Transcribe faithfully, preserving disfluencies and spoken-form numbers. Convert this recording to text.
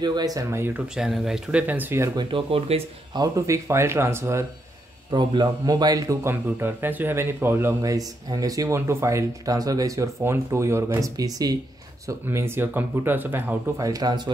Video guys and my YouTube channel guys. Today friends we are going to talk about guys how to fix file transfer problem mobile to computer. Friends, you have any problem guys and guys you want to file transfer guys your phone to your guys P C, so means your computer, so how to file transfer.